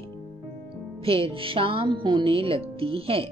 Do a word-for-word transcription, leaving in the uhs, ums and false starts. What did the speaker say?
फिर शाम होने लगती है।